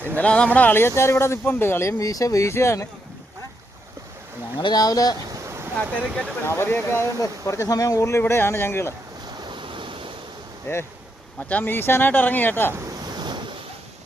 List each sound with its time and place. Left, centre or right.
0.2 s speech: centre; by 2.8 s left
4.6 s speech: left
5.3 s vehicle: right
5.8 s speech: centre
6.4 s speech: left
7.2 s speech: left
9.2 s waves: right
10.7 s speech: left
13.1 s waves: right